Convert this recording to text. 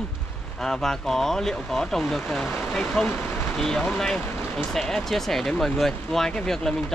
Và liệu có trồng được hay không thì hôm nay mình sẽ chia sẻ đến mọi người. Ngoài cái việc là mình